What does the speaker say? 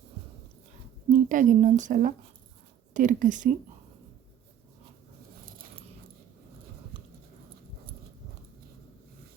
ನೀಟಾಗಿ ಇನ್ನೊಂದು ಸಲ ತಿರುಗಿಸಿ.